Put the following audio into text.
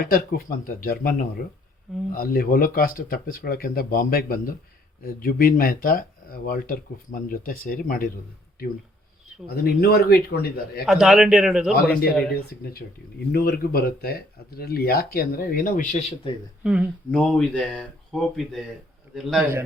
Walter ಕುಫ್ ಅಂತ German ಅವರು ಅಲ್ಲಿ ಹೋಲೋಕಾಸ್ಟ್ ತಪ್ಪಿಸ್ಕೊಳ್ಳೋಕೆಂತ ಬಾಂಬೆಗೆ ಬಂದು ಜುಬಿನ್ ಮೆಹ್ತಾ, ವಾಲ್ಟರ್ ಕುಫ್ಮನ್ ಜೊತೆ ಸೇರಿ ಮಾಡಿರೋದು ಟ್ಯೂನ್. ಅದನ್ನು ಇನ್ನೂವರೆಗೂ ಇಟ್ಕೊಂಡಿದ್ದಾರೆ. ಅದು all India ರೇಡಿಯೋದವ್ರು. All India Radio signature tune ಇನ್ನೂವರೆಗೂ ಬರುತ್ತೆ. ಅದರಲ್ಲಿ ಯಾಕೆ ಅಂದರೆ ಏನೋ ವಿಶೇಷತೆ ಇದೆ, ನೋವಿದೆ, ಹೋಪ್ ಇದೆ, ಅದೆಲ್ಲ.